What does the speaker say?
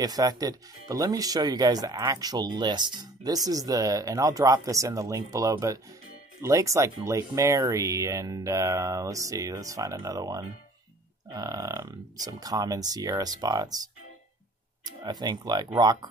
Affected. But let me show you guys the actual list. This is the, and I'll drop this in the link below, but lakes like Lake Mary and let's see, let's find another one. Some common Sierra spots. I think like Rock